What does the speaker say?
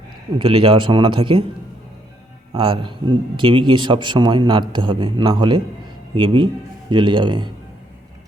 জ্বলে যাওয়ার সম্ভাবনা থাকে। আর গ্রেভিকে সব সময় নাড়তে হবে, না হলে গ্রেভি জ্বলে যাবে।